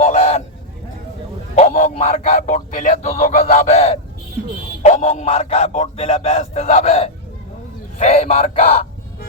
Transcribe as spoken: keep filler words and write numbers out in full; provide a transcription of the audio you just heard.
বলেন, অমুক মার্কায় ভোট দিলে দুজকে যাবে, অমুক মার্কায় ভোট দিলে বেহেশতে যাবে, সেই মার্কা।